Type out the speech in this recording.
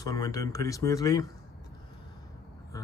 This one went in pretty smoothly.